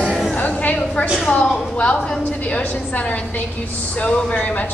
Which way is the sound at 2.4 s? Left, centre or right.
Left.